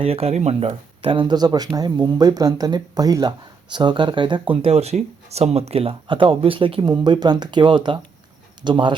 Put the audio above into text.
सहाय्यकारी मंडळ. त्यानंतरचा प्रश्न आहे, मुंबई प्रांताने पहिला सहकार कायदा कोणत्या वर्षी संमत केला? आता ऑब्व्हियसली की मुंबई प्रांत केव्हा होता? जो महाराष्ट्र.